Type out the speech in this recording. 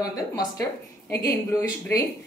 வந்து mustard, again bluish green.